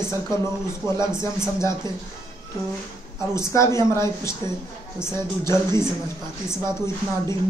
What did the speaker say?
Circle हो उसको अलग से हम समझाते तो, और उसका भी हम राय पूछते तो शायद वो जल्दी समझ पाते। इस बात को इतना।